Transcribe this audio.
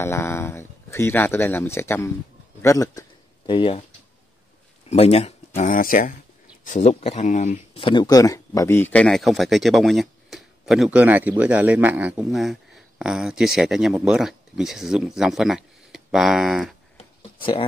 Là khi ra tới đây là mình sẽ chăm rất lực. Thì mình nhá sẽ sử dụng cái thằng phân hữu cơ này, bởi vì cây này không phải cây chơi bông anh nhé. Phân hữu cơ này thì bữa giờ lên mạng cũng chia sẻ cho anh em một bữa rồi. Thì mình sẽ sử dụng dòng phân này và sẽ.